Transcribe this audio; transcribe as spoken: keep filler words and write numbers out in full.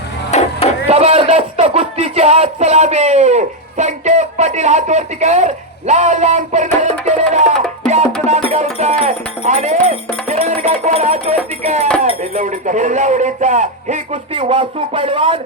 जबरदस्त कुस्तीची हात सलामी. संकेत पाटील हात वरती कर. लाल लाल परिधान केलेला याच नांदगावचा आहे. आणि किरण गायकवाड हात वरती कर. बेल्लवडीचा. बेल्लवडीचा. ही कुस्ती वासू पैलवान.